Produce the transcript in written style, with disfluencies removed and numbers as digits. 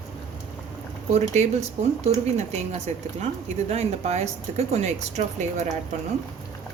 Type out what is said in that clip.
ஒரு table spoon துருவின தேங்காய் சேர்த்துக்கலாம். இதுதான் இந்த பாயசத்துக்கு கொஞ்சம் extra flavour add பண்ணும்.